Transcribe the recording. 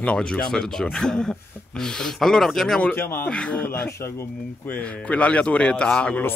No, è giusto, hai ragione. Allora chiamiamo chiamando lascia comunque quell'aleatorietà, quello.